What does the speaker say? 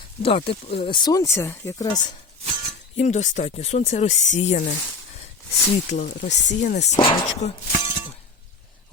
Да, сонця якраз їм достатньо. Сонце розсіяне, світло розсіяне, сонечко. Ой.